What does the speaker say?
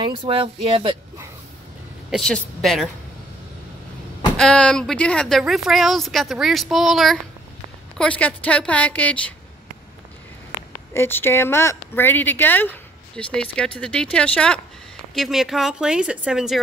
Well, yeah, but it's just better. We do have the roof rails, got the rear spoiler. Of course, got the tow package. It's jammed up, ready to go. Just needs to go to the detail shop. Give me a call, please, at 704.